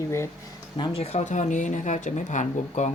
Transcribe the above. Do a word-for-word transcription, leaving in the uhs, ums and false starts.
Waste น้ำจะเข้าท่อนี้นะครับ จะไม่ผ่านระบบกรอง